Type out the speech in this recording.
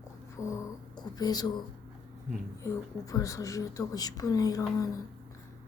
곱해서 5, 8, 40에다가 10분의 1 하면은.